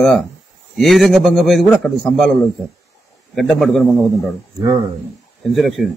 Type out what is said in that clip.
కదా, ఏ విధంగా భంగపోయేది కూడా అక్కడ సంబాలలో సార్. గడ్డం పట్టుకొని భంగపోతుంటాడు చెంచులక్ష్మిని.